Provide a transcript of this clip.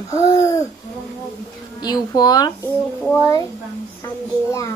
U for? U for umbrella.